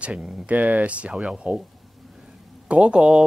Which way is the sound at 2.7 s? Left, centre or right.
Centre.